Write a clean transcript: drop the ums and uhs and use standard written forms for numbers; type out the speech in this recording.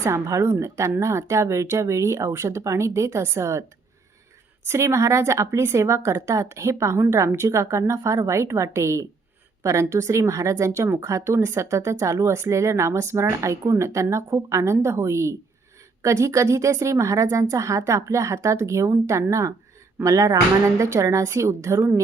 सांभाळून त्यांना त्या वेळच्या वेळी औषधपाणी देत असत. श्री महाराज आपली सेवा करतात हे पाहून रामजी काकांना फार वाईट वाटे. परंतु श्री महाराजांच्या मुखातून सतत चालू असलेलं नामस्मरण ऐकून त्यांना खूप आनंद होई. कधी कधी ते श्री महाराजांचा हात आपल्या हातात घेऊन त्यांना मला रामानंद चरणासी उद्धरून.